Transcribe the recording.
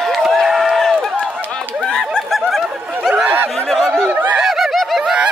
Gila babi.